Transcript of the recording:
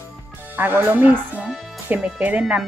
Hago lo mismo, que me quede en la